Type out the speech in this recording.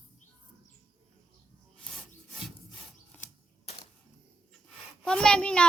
พ่อแม่พี่น้อง